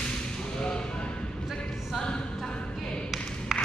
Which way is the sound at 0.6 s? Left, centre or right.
Left.